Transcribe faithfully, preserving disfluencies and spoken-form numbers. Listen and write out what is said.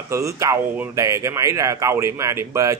Cứ câu đè cái máy ra, câu điểm A điểm B.